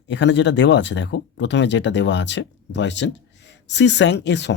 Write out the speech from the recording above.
এখানে যেটা দেওয়া আছে দেখো, প্রথমে যেটা দেওয়া আছে voice change, she sang a song.